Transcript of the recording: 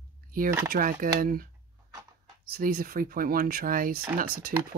Year of the Dragon. So these are 3.1 trays, and that's a 2.